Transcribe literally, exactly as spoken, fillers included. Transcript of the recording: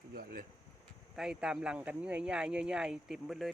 สุดยอดเลย ไต่ตามหลังกันเยื่อยย่ายเยื่อยย่ายเต็มหมดเลย.